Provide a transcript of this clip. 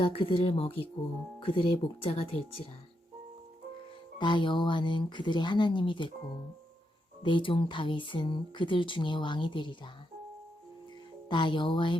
그들을 먹이고 그들의 목자가 될지라. 나 여호와는 그들의 하나님이 되고 내 종 다윗은 그들 중에 왕이 되리라. 나 여호와의